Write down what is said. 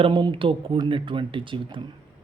క్రమంతో కూడినటువంటి జీవితం.